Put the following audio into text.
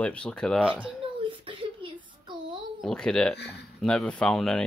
Lips, look at that. I didn't know it was gonna be a skull. Look at it. Never found any.